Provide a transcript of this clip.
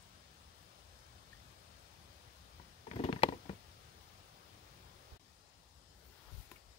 (no speech)